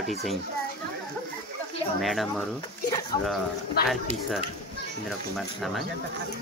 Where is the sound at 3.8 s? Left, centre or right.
Left.